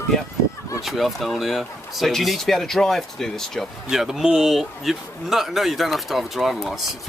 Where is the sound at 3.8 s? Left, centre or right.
Centre.